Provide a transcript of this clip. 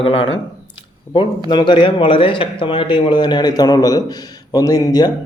അപ്പോൾ നമുക്കറിയാം, വളരെ ശക്തമായ ടീമുകൾ തന്നെയാണ് ഇത്തവണ ഉള്ളത്. ഒന്ന് ഇന്ത്യ.